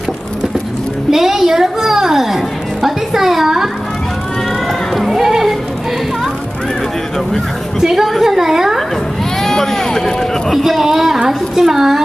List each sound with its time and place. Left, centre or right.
1.1 s music: centre
4.9 s run: centre
7.8 s a woman's voice: centre
9.4 s speech: centre